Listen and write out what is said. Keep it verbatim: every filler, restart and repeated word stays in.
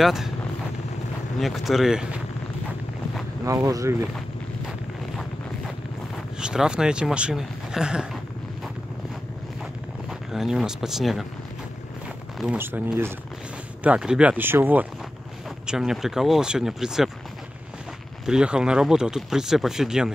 Некоторые наложили штраф на эти машины. Они у нас под снегом. Думают, что они ездят. Так, ребят, еще вот. Что меня прикололо сегодня, прицеп. Приехал на работу, а тут прицеп офигенный.